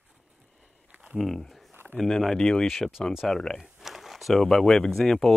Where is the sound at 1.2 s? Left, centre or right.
Centre.